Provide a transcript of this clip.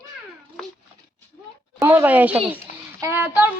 আমার ভাই আইসা। তোর।